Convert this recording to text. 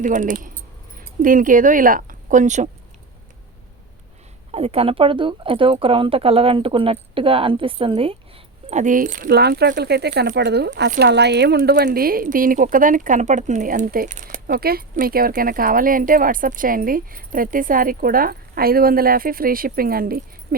ఇదిగోండి, దీనికి ఏదో ఇలా కొంచెం అది కనపడదు, ఏదో ఒక రౌంత కలర్ అంటుకున్నట్టుగా అనిపిస్తుంది. అది లాంగ్ ఫ్రాకులకైతే కనపడదు అసలు, అలా ఏమి ఉండవండి, దీనికి ఒక్కదానికి కనపడుతుంది అంతే. ఓకే, మీకు ఎవరికైనా కావాలి అంటే వాట్సాప్ చేయండి. ప్రతిసారి కూడా 550 ఫ్రీ షిప్పింగ్ అండి.